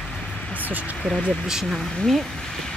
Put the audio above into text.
Adesso cercherò di avvicinarmi.